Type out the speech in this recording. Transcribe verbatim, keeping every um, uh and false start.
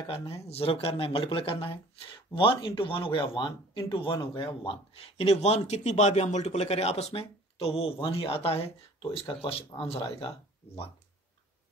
करना है, ज़रब करना है, मल्टीप्लाई करना है। One into one हो गया one, into one हो गया वन, यानी वन कितनी बार भी हम मल्टीप्लाई करें आपस में तो वो वन ही आता है, तो इसका क्वेश्चन आंसर आएगा वन।